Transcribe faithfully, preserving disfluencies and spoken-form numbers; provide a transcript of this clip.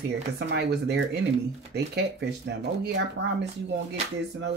Here, because somebody was their enemy. They catfished them. Oh yeah, I promise you gonna get this and oh.